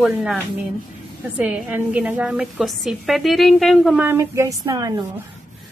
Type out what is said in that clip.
Namin. Kasi, ang ginagamit ko, si, pwede rin kayong gumamit, guys, ng ano,